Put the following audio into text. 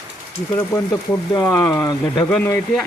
इकडंपर्यंत खूप ढगं नव्हते.